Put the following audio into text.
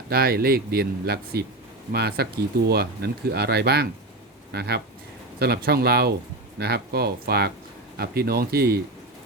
ได้เลขเด่นหลักสิบมาสักกี่ตัวนั้นคืออะไรบ้าง นะครับสำหรับช่องเรานะครับก็ฝากพี่น้องที่